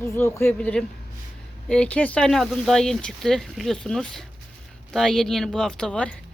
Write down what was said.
Buzluğa koyabilirim. Kestane aldım, daha yeni çıktı biliyorsunuz. Daha yeni yeni bu hafta var.